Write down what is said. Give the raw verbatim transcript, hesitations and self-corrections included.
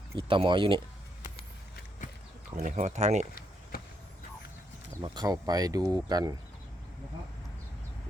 อีตาหมออยู่นี่ มาในห้องทางนี้ มาเข้าไปดูกัน